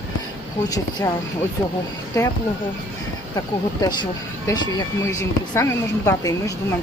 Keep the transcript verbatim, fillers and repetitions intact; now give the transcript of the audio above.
Хочеться оцього теплого, такого те, що, те, що як ми жінки самі можемо дати, і ми ж думаємо.